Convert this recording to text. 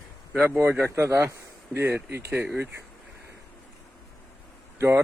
Ve bu ocakta da 1, 2, 3, 4.